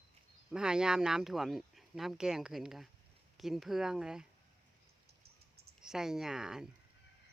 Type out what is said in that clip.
มาหายามน้ำท่วมน้ำแกงขึ้นก็กินเพื่องเลย ใส่หญ้าอัน